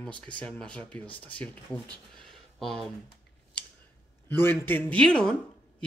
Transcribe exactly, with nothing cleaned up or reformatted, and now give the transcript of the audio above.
Que sean más rápidos hasta cierto punto. Um, lo entendieron.